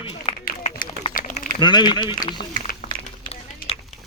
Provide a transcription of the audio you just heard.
Pranavi.